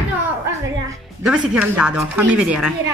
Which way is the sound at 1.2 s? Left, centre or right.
Centre.